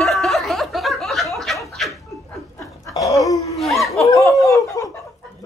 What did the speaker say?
Oh.